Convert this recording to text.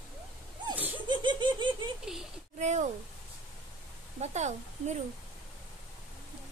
रहे हो बताओ मेरू।